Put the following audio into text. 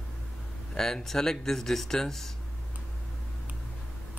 and select this distance.